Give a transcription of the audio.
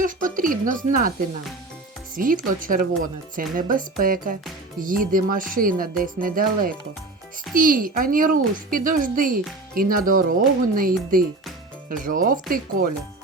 Що ж потрібно знати нам? Світло червоне – це небезпека. Їде машина десь недалеко. Стій, ані руш, підожди і на дорогу не йди. Жовтий колір.